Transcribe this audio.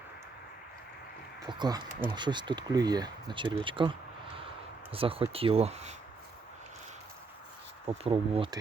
Поки, о, щось тут клює на черв'ячка. Захотіло попробувати.